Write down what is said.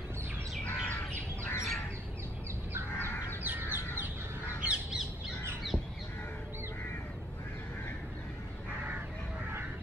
(no speech)